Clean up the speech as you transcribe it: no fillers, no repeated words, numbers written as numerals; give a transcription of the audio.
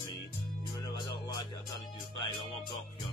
Me. Even though I don't like it, I tell you to your face, I won't block you.